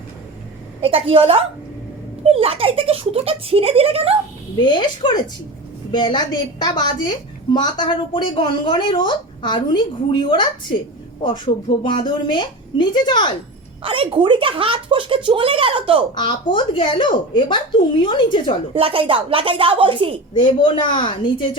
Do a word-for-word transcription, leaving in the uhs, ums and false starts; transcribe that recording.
এটা কি হলো? তুমি লাটাই থেকে সুতোটা ছিঁড়ে দিলে কেন? বেশ করেছি। বেলা দেড়টা বাজে, মাথার উপরে গনগনে রোদ, আর উনি ঘুড়ি ওড়াচ্ছে। অসভ্য বাঁদর মেয়ে, নিচে চল। আরে ঘুড়িটা হাত ফসকে চলে গেল তো। আপদ গেল, এবার তুমিও নিচে চলো। লাটাই দাও, লাটাই দাও বলছি। দেব না, নিচে।